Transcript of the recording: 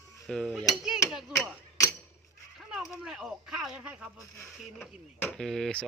เออ จริงๆ นะตัว ข้างนอกก็ไม่ได้ออก ข้าวยังให้เขาไปกินไม่กินอีก เออ